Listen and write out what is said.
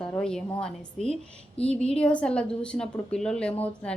ఏమో అనేసి. ఈ వీడియోస్ అలా చూసినప్పుడు పిల్లలు ఏమవుతుందంటే.